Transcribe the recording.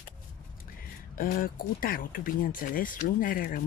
Cu tarotul, bineînțeles, lunea.